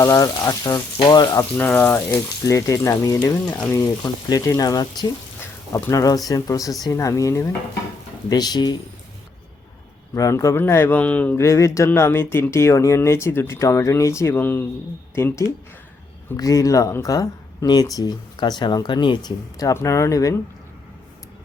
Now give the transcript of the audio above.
Colour আসার পর আপনারা এক প্লেটে নামিয়ে নেবেন। আমি এখন প্লেটে নামাচ্ছি, আপনারাও সেম প্রসেসে নামিয়ে নেবেন, বেশি ব্রাউন করবেন না। এবং গ্রেভির জন্য আমি 3টি অনিয়ন নিয়েছি, 2টি টমেটো নিয়েছি এবং 3টি গ্রিন লঙ্কা নিয়েছি, কাঁচা লঙ্কা নিয়েছি। তো আপনারাও নেবেন।